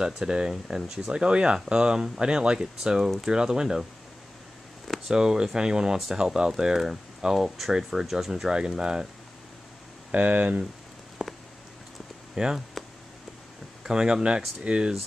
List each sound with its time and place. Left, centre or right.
0.0 s speech: centre
4.8 s a sound: centre
5.1 s speech: centre
10.1 s speech: right
11.2 s a sound: centre
12.4 s speech: centre
13.8 s speech: centre